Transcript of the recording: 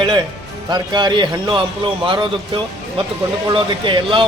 ತರಕಾರಿ, ಹಣ್ಣು, ಹಂಪಲು ಮಾರೋದಕ್ಕೂ ಮತ್ತು ಕೊಂಡುಕೊಳ್ಳೋದಕ್ಕೆ ಎಲ್ಲ.